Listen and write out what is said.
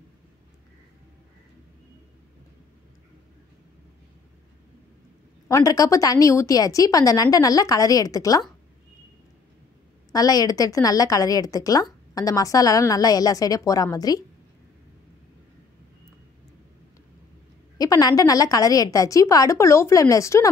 1.5 cup தண்ணி ஊற்றியாச்சு. இப்போ அந்த நண்டை நல்லா கலரி எடுத்துக்கலாம். நல்லா எடுத்து எடுத்து நல்லா கலரி எடுத்துக்கலாம். அந்த மசாலாலாம் நல்லா எல்லா சைடும் போகிற மாதிரி. இப்போ நண்டை நல்லா கலரி எடுத்தாச்சு. இப்போ அடுப்பு லோ ஃப்ளேமில் வச்சுட்டு.